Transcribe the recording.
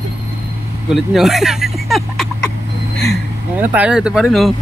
Kulit nyo. Ano tayo, ito pa rin oh.